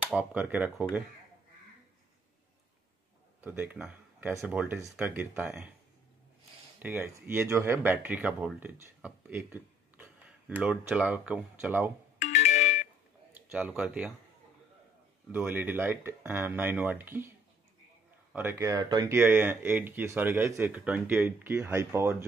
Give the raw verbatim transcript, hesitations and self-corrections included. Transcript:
Of करके रखोगे तो देखना कैसे वोल्टेज इसका गिरता है। ठीक है, ये जो है बैटरी का वोल्टेज। अब एक लोड चलाओ चलाओ चालू कर दिया। दो L E D light nine watt की और एक ट्वेंटी एट की, सॉरी गाइस, एक ट्वेंटी एट की हाई पावर।